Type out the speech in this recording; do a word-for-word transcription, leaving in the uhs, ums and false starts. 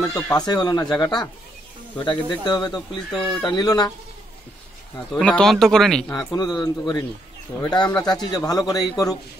তো পাশেই হলো না জায়গাটা, তো এটাকে দেখতে হবে। তো পুলিশ তো এটা নিল না। হ্যাঁ, তো কোনো তদন্ত করেনি? হ্যাঁ, কোনো তদন্ত করিনি। তো এটা আমরা চাচ্ছি যে ভালো করে এই করুক।